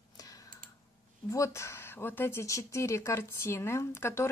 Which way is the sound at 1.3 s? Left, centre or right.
Left.